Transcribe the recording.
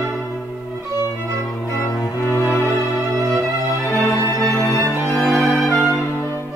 (no speech)